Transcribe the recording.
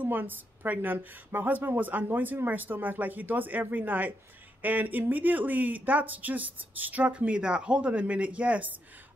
Months pregnant. My husband was anointing my stomach like he does every night. And immediately that just struck me that, hold on a minute, yes,